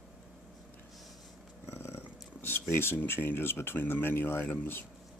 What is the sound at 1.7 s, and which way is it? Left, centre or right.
Speech, left.